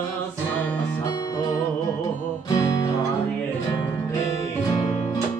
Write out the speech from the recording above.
ささと帰ってよ。